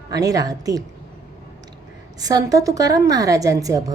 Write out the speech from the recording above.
आणि राहतील. संत तुकाराम महाराजांचे अभंग.